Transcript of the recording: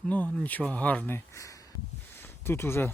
Ну, нічого, гарний. Тут уже.